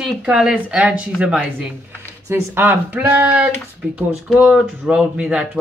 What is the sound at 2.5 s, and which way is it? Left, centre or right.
Speech, right.